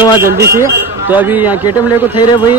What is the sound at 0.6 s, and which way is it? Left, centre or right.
Speech, centre.